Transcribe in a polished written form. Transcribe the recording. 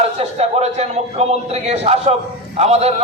চেষ্টা করেছেন মুখ্যমন্ত্রীকে শাসক আমাদের।